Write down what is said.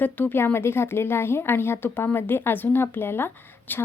तूप यामध्ये घातलेलं आहे आणि ह्या तुपामध्ये अजून आपल्याला छान.